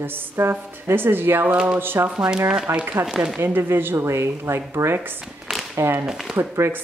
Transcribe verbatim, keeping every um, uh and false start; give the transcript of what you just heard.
Just stuffed. This is yellow shelf liner. I cut them individually like bricks and put bricks.